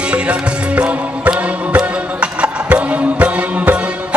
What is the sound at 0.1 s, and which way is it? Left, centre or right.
Music, right.